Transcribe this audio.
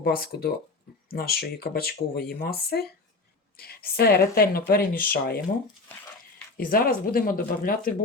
Ковбаску до нашої кабачкової маси. Все ретельно перемішаємо. І зараз будемо додавати.